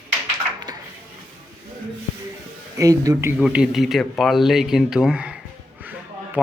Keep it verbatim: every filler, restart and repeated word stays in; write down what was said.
এই দুটি গুটি দিতে পারলেই কিন্তু।